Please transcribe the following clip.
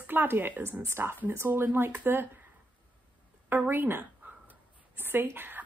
Gladiators and stuff, and it's all in like the arena. See?